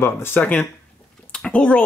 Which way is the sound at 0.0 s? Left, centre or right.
Left.